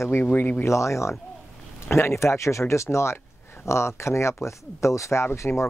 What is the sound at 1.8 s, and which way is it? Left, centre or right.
Speech, left.